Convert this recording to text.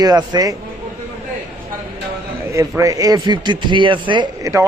আছে, এরপরে A53 আছে, এটা।